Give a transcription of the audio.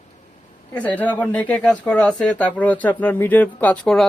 ঠিক আছে, এটা আবার নেকে কাজ করা আছে, তারপরে হচ্ছে আপনার মিডের কাজ করা।